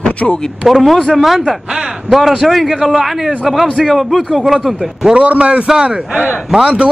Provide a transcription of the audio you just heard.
Ku joogin. War Muuse maanta doorashooyinka qalloocan iyo isqabqabsigaba buudkuu kula tuntay. Warwar ma haysaane maanta.